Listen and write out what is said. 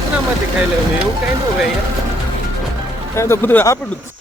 માંથી ખાઈ લેવાનું, એવું કઈ ન હોય યાર. આ તો બધું આપણું જ.